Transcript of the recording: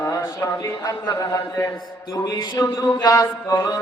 সবই আল্লাহর হাতে, তুমি শুধু কাজ করো।